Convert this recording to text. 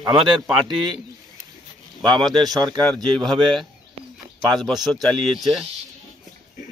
আমাদের পার্টি বা আমাদের সরকার যেভাবে 5 বছর চালিয়েছে।